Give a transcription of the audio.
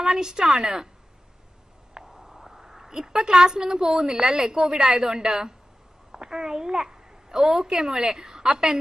ആവാൻ ഇഷ്ടമാണ്. ഇപ്പൊ ക്ലാസ്സിനൊന്നും പോകുന്നില്ല അല്ലേ, കോവിഡ് ആയതുകൊണ്ട്? ആ, ഇല്ല. ഓക്കെ മോളെ, അപ്പൊ.